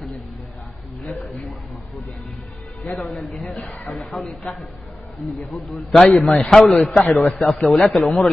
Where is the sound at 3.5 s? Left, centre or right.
Left.